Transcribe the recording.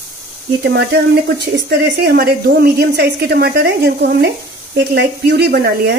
ये टमाटर हमने कुछ इस तरह से, हमारे 2 मीडियम साइज के टमाटर हैं जिनको हमने एक लाइट प्यूरी बना लिया है।